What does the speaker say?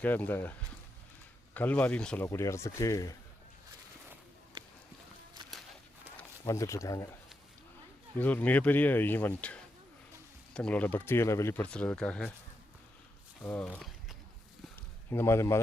இந்த கல்வாரின்னு சொல்லக்கூடிய இடத்துக்கு வந்துட்டுருக்காங்க. இது ஒரு மிகப்பெரிய ஈவெண்ட். தங்களோட பக்திகளை வெளிப்படுத்துறதுக்காக இந்த மாதிரி மத.